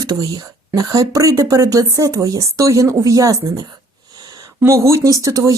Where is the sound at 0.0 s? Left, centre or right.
Right.